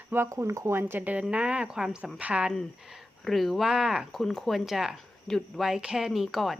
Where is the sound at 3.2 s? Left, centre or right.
Centre.